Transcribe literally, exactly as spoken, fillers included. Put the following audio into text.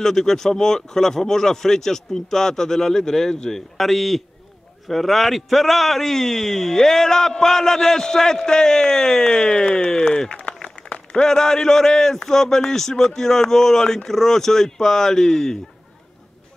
Di quel famo- quella famosa freccia spuntata della Ledrense. Ferrari, Ferrari, Ferrari! E la palla del sette! Ferrari Lorenzo, bellissimo tiro al volo all'incrocio dei pali.